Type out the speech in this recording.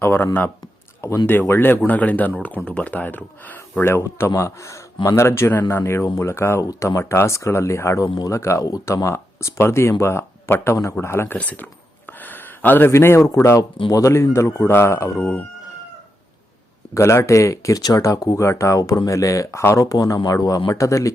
ಅವರನ್ನು ಒಂದೇ ಒಳ್ಳೆಯ ಗುಣಗಳಿಂದ ನೋಡಿಕೊಂಡು ಬರ್ತಾಯಿದ್ರು. ಒಳ್ಳೆಯ ಉತ್ತಮ ಮನರಂಜನೆಯನ್ನು ನೀಡುವ ಮೂಲಕ, ಉತ್ತಮ ಟಾಸ್ಕ್ಗಳಲ್ಲಿ ಆಡುವ ಮೂಲಕ ಉತ್ತಮ ಸ್ಪರ್ಧಿ ಎಂಬ ಪಟ್ಟವನ್ನು ಕೂಡ ಅಲಂಕರಿಸಿದರು. ಆದರೆ ವಿನಯ್ ಅವರು ಕೂಡ ಮೊದಲಿನಿಂದಲೂ ಕೂಡ ಅವರು ಗಲಾಟೆ, ಕಿರ್ಚಾಟ, ಕೂಗಾಟ, ಒಬ್ಬರ ಮೇಲೆ ಆರೋಪವನ್ನು ಮಾಡುವ ಮಟ್ಟದಲ್ಲಿ.